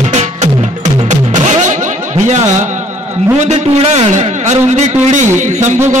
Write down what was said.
भैया मूंद टूड़न और उंदी टूड़ी शंभू।